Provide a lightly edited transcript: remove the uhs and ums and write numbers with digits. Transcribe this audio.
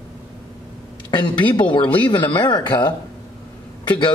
And people were leaving America to go